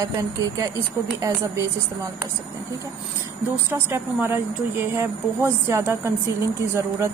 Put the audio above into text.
Pancake है, इसको भी as a base इस्तेमाल कर सकते हैं, ठीक है। दूसरा स्टेप हमारा जो ये है, बहुत ज़्यादा कंसीलिंग की ज़रूरत।